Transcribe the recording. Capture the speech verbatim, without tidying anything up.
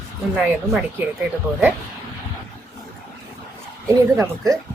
നന്നായി ഒന്ന് മടക്കിയെടുക്കാം ഇതുപോലെ. ഇനി ഇത് നമുക്ക്